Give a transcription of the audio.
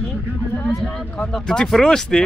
Tutti frusti?